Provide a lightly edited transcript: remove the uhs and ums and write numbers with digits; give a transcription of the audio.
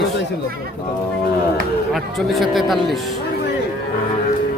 48 আর 43।